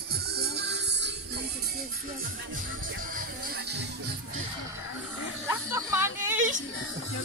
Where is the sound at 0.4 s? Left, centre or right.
Right.